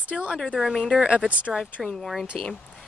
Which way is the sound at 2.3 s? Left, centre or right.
Left.